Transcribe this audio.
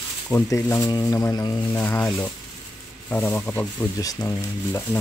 Konti lang naman ang nahalo para makapag-produce ng